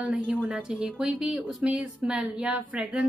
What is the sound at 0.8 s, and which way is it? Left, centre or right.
A woman's voice, right.